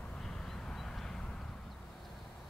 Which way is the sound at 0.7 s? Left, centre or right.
Centre.